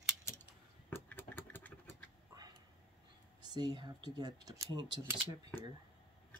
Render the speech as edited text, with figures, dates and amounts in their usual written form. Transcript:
See, you have to get the paint to the tip here.